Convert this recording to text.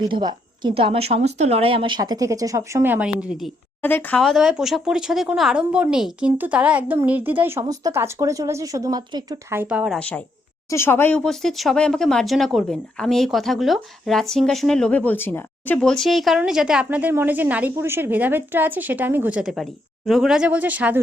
বিধবা, কিন্তু আমার সমস্ত লড়াই আমার সাথে থেকেছে সবসময় আমার ইন্দ্রিদি। তাদের খাওয়া দাওয়ায় পোশাক পরিচ্ছদে কোনো আড়ম্বর নেই, কিন্তু তারা একদম নির্দ্বিধায় সমস্ত কাজ করে চলেছে শুধুমাত্র একটু ঠাঁই পাওয়ার আশায়। যে সবাই উপস্থিত, সবাই আমাকে মার্জনা করবেন, আমি এই কথাগুলো রাজসিংহাসনের লোভে বলছি না, বলছি এই কারণে যাতে আপনাদের মনে যে নারী পুরুষের ভেদাভেদটা আছে সেটা আমি ঘোচাতে পারি। রঘুরাজা বলছে, সাধু।